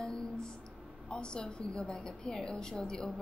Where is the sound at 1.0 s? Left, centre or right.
Left.